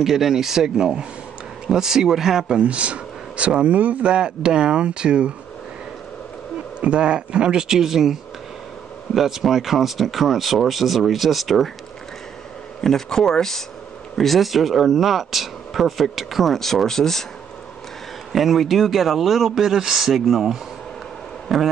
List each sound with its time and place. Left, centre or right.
0.0 s speech: centre
2.4 s speech: right
4.1 s speech: centre
6.8 s speech: centre
12.8 s speech: centre
18.3 s speech: centre